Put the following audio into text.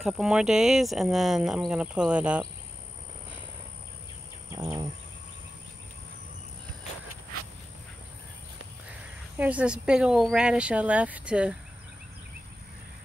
Couple more days and then I'm gonna pull it up. Here's this big old radish I left to